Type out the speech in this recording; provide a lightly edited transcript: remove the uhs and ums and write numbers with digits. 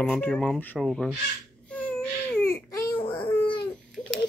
Onto your mom's shoulder. I want.